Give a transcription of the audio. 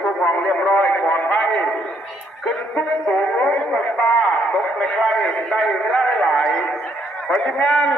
ทุกห้องเรียบร้อยปลอดภัย ขึ้นสูงสูงลงช้าๆ ตกใกล้ๆ ได้เวลาหลายๆ ขอทีมงาน